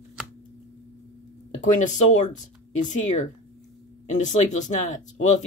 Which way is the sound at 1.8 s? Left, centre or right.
Left.